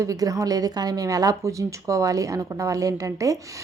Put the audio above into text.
విగ్రహం లేదు కానీ మేము ఎలా పూజించుకోవాలి అనుకున్న వాళ్ళు ఏంటంటే,